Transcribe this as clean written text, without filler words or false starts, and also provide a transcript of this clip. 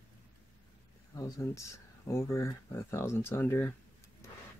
Thousandths over, about a thousandths under.